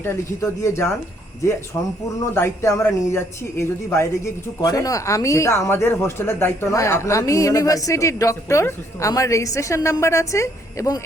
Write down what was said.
এটা লিখিত দিয়ে যান যে সম্পূর্ণ দায়িত্বে আমরা নিয়ে যাচ্ছি, এ যদি বাইরে গিয়ে কিছু করে শোনো, সেটা আমাদের হোস্টেলের দায়িত্ব নয়। আপনাদের আমি তিনজনের দায়িত্ব। ইউনিভার্সিটির ডক্টর, আমার রেজিস্ট্রেশন নাম্বার আছে এবং।